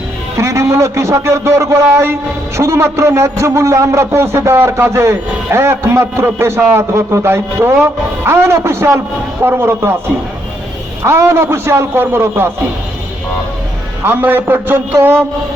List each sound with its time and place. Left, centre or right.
0.3 s a man's voice: right
11.0 s a man's voice: right
14.0 s a man's voice: right